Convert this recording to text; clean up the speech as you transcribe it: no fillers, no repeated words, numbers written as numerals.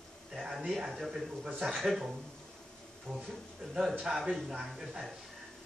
แต่อันนี้อาจจะเป็นอุปสรรคให้ผมเนิ่นช้าไปอีกนานก็ได้